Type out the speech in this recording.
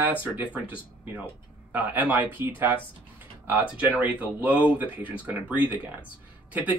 Or different just, MIP tests to generate the load the patient's going to breathe against. Typically,